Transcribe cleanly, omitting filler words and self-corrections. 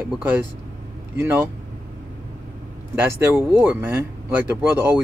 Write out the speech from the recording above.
Because, you know, that's their reward, man. Like the brother always